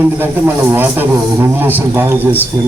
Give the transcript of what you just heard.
ఏంటంటే మనం water regulation బాగా చేసుకొని.